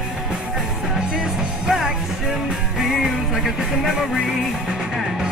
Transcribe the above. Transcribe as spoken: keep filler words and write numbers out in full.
And satisfaction feels like a distant memory. And